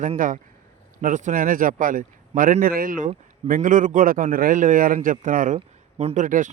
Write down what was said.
విధంగా నడుస్తున్నాయనే చెప్పాలి. మరిన్ని రైళ్లు బెంగళూరుకు కూడా కొన్ని రైళ్లు వేయాలని చెప్తున్నారు. గుంటూరు స్టేషన్.